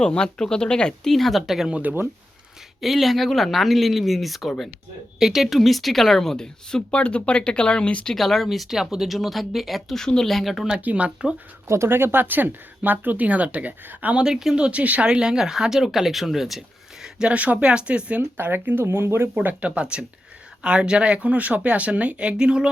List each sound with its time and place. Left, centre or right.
0.0 s speech: centre
1.1 s speech: centre
2.8 s speech: centre
6.9 s speech: left
8.1 s speech: centre
10.0 s speech: centre
10.8 s speech: right
11.7 s speech: right
14.1 s speech: centre
14.5 s speech: right
15.0 s speech: centre
17.2 s speech: right
18.4 s speech: right
19.4 s speech: right